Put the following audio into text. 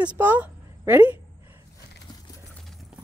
This ball? Ready?